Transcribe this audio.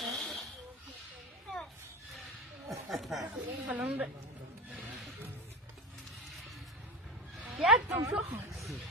Ya, tum su.